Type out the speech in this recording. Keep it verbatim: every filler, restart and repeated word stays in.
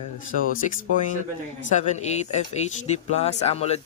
So, six point seven eight F H D plus AMOLED.